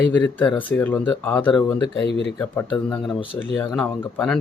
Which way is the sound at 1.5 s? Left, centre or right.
Centre.